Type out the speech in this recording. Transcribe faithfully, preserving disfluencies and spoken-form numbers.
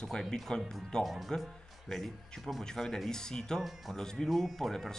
Qua è bitcoin punto org, vedi? Ci proprio ci fa vedere il sito con lo sviluppo, le persone.